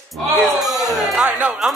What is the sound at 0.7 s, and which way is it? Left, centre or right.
Speech, right.